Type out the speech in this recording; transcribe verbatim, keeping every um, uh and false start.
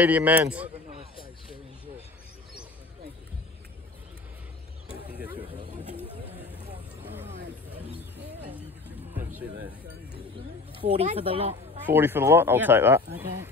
Medium men's. forty for the lot. forty for the lot, I'll yep. Take that. Okay.